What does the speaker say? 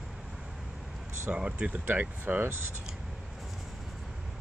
So I'll do the date first.